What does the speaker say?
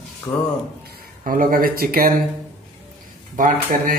हम लोग अभी चिकन बांट कर रहे।